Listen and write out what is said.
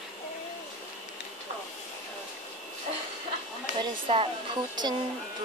What is that? Putin?